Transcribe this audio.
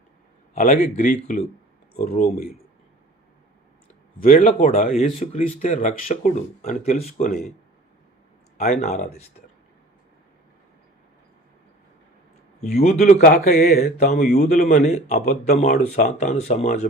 అలాగే గ్రీకులు, రోమీయులు వీళ్ళ కూడా యేసుక్రీస్తే రక్షకుడు అని తెలుసుకొని ఆయన ఆరాధిస్తారు. యూదులు కాకయే తాము యూదులమని అబద్ధమాడు సాతాను సమాజం.